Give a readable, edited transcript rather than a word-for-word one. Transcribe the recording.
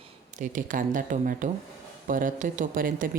तर इथे कांदा टोमॅटो परततोय तोपर्यंत मी.